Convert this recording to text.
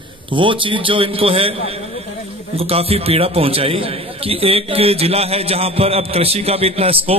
तो वो चीज जो इनको है, उनको काफी पीड़ा पहुंचाई कि एक जिला है जहां पर अब कृषि का भी इतना स्कोप।